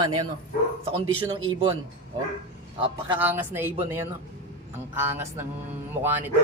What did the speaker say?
Ayan, oh. Sa kondisyon ng ibon. Oh, napakaangas na ibon, ayan, oh. Ang angas ng mukha nito.